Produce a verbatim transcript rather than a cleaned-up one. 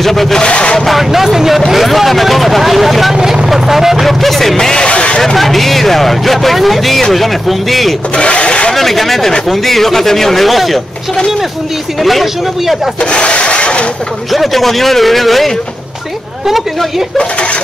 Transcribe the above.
Yo pertenezco a No, no, señor. Pero nunca me toma esta atribución. Por favor. ¿Pero qué se mete usted en mi vida? Yo estoy fundido, yo me fundí. Económicamente me fundí, yo acá tenía un negocio. Yo también me fundí, sin embargo, yo no voy a hacer en esta condición. Yo no tengo animales viviendo ahí. ¿Sí? ¿Cómo que no? ¿Y esto?